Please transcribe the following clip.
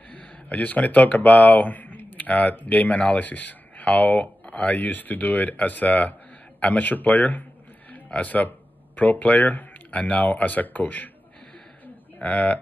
I just want to talk about game analysis, how I used to do it as a amateur player, as a pro player, and now as a coach.